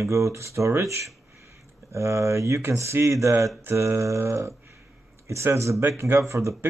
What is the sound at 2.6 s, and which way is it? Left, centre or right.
Speech, right.